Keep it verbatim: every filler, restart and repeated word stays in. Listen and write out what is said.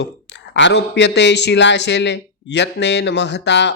આરોપ્યતે શિલાશૈલે યત્નેન મહતા.